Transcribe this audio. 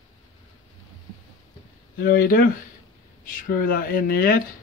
Then all you do, screw that in the head.